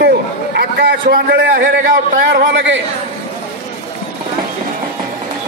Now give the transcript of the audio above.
आकाश वांजळे अहेरेगाव तयार व्हा लगे.